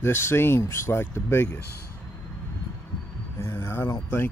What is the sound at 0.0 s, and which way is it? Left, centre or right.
Speech, left.